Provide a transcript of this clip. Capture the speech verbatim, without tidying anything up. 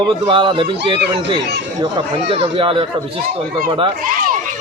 ద్వారా లభించేటువంటి ఈ యొక్క పంచగవ్యాల యొక్క విశిష్టంతో కూడా.